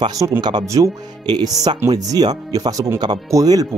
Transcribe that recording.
Fason pou m kapab di w e sa mwen di a, yon fason pou m kapab kore l pou.